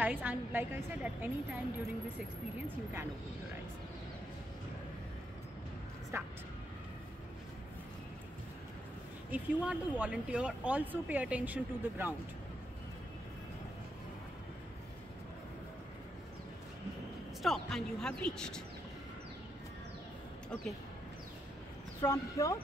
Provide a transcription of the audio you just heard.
Eyes, and like I said, at any time during this experience, you can open your eyes. Start. If you are the volunteer, also pay attention to the ground. Stop, and you have reached. Okay. From here,